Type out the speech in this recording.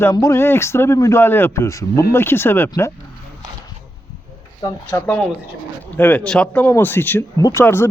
Sen buraya ekstra bir müdahale yapıyorsun. Bundaki sebep ne? Tam çatlamaması için. Evet, çatlamaması için bu tarzda.